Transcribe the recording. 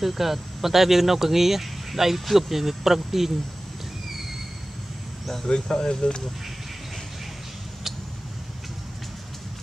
គឺក៏ប៉ុន្តែវានៅកងាដៃជឿបវាប្រឹងទាញ វិញថក់លឿន។